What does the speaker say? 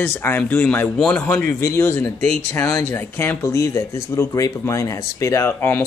I'm doing my 100 videos in a day challenge, and I can't believe that this little grape of mine has spit out almost